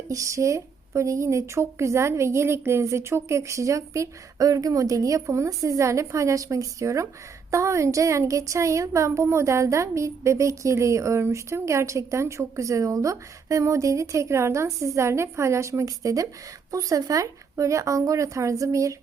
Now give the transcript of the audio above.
İşi böyle yine çok güzel ve yeleklerinize çok yakışacak bir örgü modeli yapımını sizlerle paylaşmak istiyorum. Daha önce, yani geçen yıl ben bu modelden bir bebek yeleği örmüştüm. Gerçekten çok güzel oldu ve modeli tekrardan sizlerle paylaşmak istedim. Bu sefer böyle angora tarzı bir